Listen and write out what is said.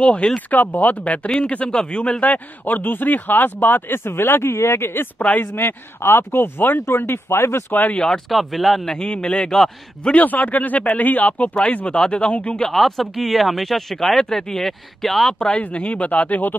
Hills का बहुत बेहतरीन किस्म का व्यू मिलता है। और दूसरी खास बात इस विला की यह है कि इस प्राइस में आपको 125 स्क्वायर यार्ड्स का विला नहीं मिलेगा। वीडियो स्टार्ट करने से पहले ही आपको प्राइस बता देता हूं, क्योंकि आप सबकी ये हमेशा शिकायत रहती है कि आप प्राइस नहीं बताते हो। तो।